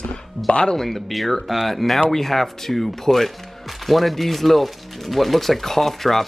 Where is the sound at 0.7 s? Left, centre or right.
Centre.